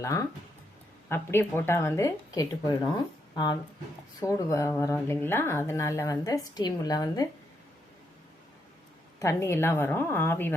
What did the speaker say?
அப்படியே போட்டால் வந்து கெட்டு போயிடும். சூடு வரும் இல்லைங்களா? அதனால் வந்து ஸ்டீமில் வந்து தண்ணியெல்லாம் வரும், ஆவி.